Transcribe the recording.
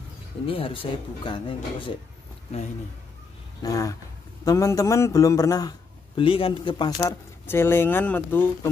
Ini harus saya buka nih terus. Nah, ini. Nah, teman-teman belum pernah beli kan ke pasar celengan metu.